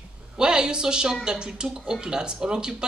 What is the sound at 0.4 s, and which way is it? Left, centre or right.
A man's voice, right.